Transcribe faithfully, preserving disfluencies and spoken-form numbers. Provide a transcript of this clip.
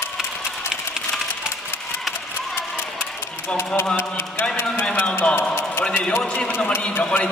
日本後半いっかいめのタイムアウト。これで両チームともに残り。